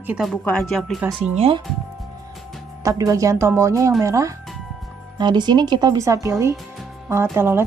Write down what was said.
Kita buka aja aplikasinya. Tap di bagian tombolnya yang merah. Nah, di sini kita bisa pilih telolet.